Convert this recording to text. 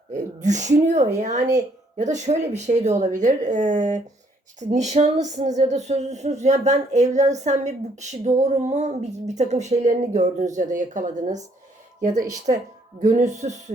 Düşünüyor yani ya da şöyle bir şey de olabilir. İşte nişanlısınız ya da sözlüsünüz, ya ben evlensem mi, bu kişi doğru mu? Bir takım şeylerini gördünüz ya da yakaladınız. Ya da işte gönülsüz.